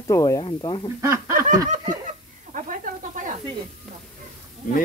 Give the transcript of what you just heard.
Estuvo ya, entonces. Ah, pues este no está para allá. Sí.